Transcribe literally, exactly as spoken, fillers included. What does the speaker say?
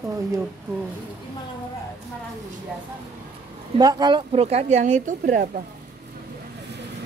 Oh, Yobo. Mbak, kalau brokat yang itu berapa?